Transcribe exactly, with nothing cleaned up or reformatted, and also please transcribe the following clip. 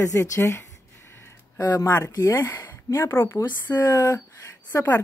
zece martie mi-a propus să